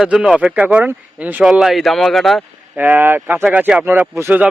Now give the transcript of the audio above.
জন্য অপেক্ষা করেন, ইনশাল্লাহ এই ধামাকাটা কাছাকাছি আপনারা পৌঁছে যাবেন।